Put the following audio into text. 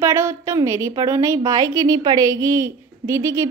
पढ़ो तो मेरी पढ़ो, नहीं भाई की नहीं पड़ेगी, दीदी की।